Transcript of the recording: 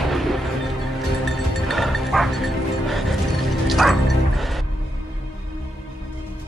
(no speech)